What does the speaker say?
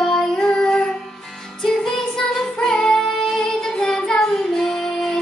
Fire to face unafraid the plans that we made.